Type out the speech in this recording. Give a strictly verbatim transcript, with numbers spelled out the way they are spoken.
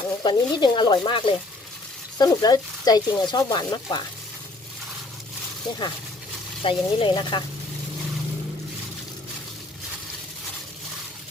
กว่านี้นิดนึงอร่อยมากเลย สรุปแล้วใจจริงอะชอบหวานมากกว่า นี่ค่ะ ใส่อย่างนี้เลยนะคะ